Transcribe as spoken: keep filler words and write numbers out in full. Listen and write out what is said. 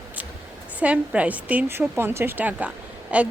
Same price তিনশো পঞ্চাশ টাকা। এক।